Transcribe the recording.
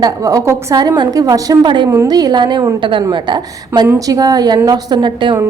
ఒక్కొక్కసారి మనకి వర్షం పడే ముందు ఇలానే ఉంటుంది అనమాట. మంచిగా ఎండ వస్తున్నట్టే.